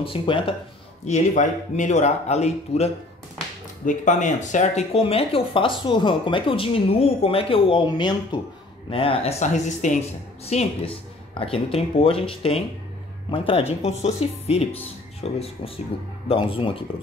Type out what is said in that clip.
50 e ele vai melhorar a leitura do equipamento, certo? E como é que eu faço, como é que eu diminuo, como é que eu aumento, né, essa resistência? Simples. Aqui no Trimpot a gente tem uma entradinha como se fosse Philips. Deixa eu ver se consigo dar um zoom aqui para